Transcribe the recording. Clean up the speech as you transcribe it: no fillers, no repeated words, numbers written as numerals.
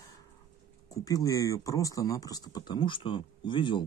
Купил я ее просто-напросто потому, что увидел.